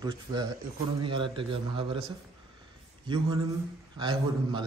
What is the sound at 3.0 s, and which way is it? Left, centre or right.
A man's voice, centre.